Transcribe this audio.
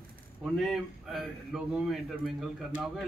उन्हें लोगों में इंटरमिंगल करना होगा।